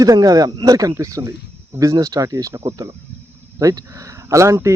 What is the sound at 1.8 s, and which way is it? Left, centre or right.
Speech, right.